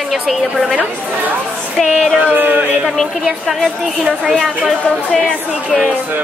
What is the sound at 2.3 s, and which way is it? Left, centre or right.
Speech, right.